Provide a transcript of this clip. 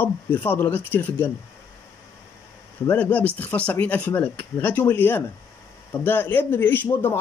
بيرفعوا درجات كتير في الجنة، فبالك بقى باستغفار 70,000 ملك لغاية يوم القيامة. طب ده الابن بيعيش مده.